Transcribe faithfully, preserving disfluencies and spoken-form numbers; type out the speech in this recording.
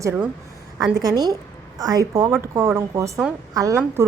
అందుకని అవి పోగొట్టుకోవడం కోసం అల్లం తురు.